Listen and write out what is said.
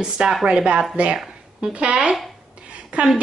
Stop right about there. Okay? Come